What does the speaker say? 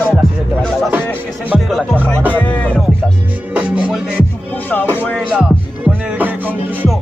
En la siguiente batalla. Sabes que se Van con la capa, van a dar cinco réplicas. Como el de tu puta abuela, con el que conquistó.